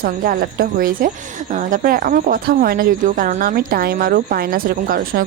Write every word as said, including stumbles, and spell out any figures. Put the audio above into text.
সঙ্গে আলাপটা হয়েছে। তারপরে আমার কথা হয় না যদিও, কেননা আমি টাইম আরও পাই না সেরকম কারোর সঙ্গে।